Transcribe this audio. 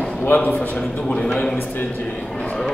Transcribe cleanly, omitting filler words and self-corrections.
Uwadufasha ntiduhure nawe muri stage.